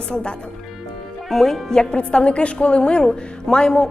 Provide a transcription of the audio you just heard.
Солдатам. Ми, як представники школи миру, маємо